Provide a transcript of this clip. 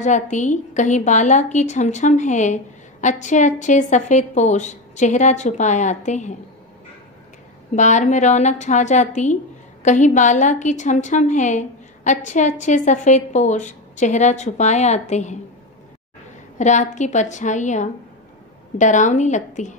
जाती, कहीं बाला की छमछम है, अच्छे अच्छे सफ़ेद पोश चेहरा छुपाए आते हैं। बार में रौनक छा जाती, कहीं बाला की छमछम है, अच्छे अच्छे सफ़ेद पोश चेहरा छुपाए आते हैं। रात की परछाइयाँ डरावनी लगती हैं।